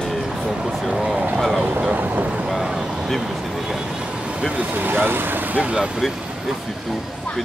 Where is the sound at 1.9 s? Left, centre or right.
Right.